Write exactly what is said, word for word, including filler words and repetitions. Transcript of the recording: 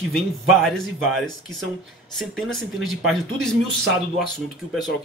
Que vem várias e várias, que são centenas e centenas de páginas, tudo esmiuçado do assunto que o pessoal.